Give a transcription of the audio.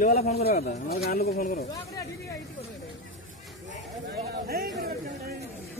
ବାଲା ଫୋନ କରିବା କଥା, ଆମର ଗାଁ ଲୋକ ଫୋନ କର।